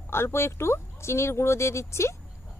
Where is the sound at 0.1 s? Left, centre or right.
Left.